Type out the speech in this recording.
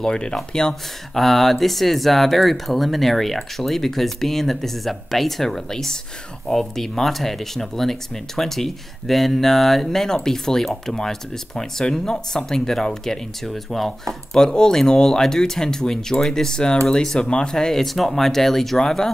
Loaded up here. This is very preliminary actually, because being that this is a beta release of the MATE edition of Linux Mint 20, then it may not be fully optimized at this point, so not something that I would get into as well. But all in all, I do tend to enjoy this release of MATE. It's not my daily driver.